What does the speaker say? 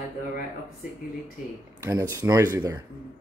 Though, right opposite Gili T. And it's noisy there.